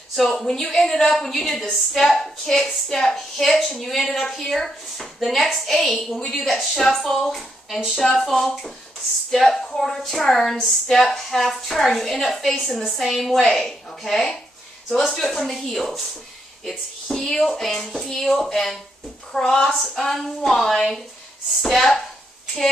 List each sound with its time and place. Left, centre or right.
0.1 s a woman's voice: centre
6.8 s a woman's voice: centre
13.6 s a woman's voice: centre
17.1 s a woman's voice: centre